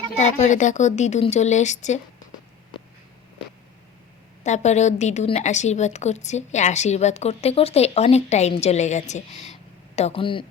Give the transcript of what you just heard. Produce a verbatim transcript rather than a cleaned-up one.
তারপরে দেখো দিদুন চলে এসছে। তারপরে ওর দিদুন আশীর্বাদ করছে। এই আশীর্বাদ করতে করতে অনেক টাইম চলে গেছে তখন।